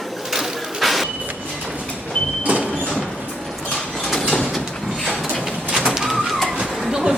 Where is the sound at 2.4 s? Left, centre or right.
Right.